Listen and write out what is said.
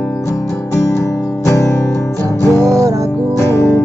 Tak pernah ku.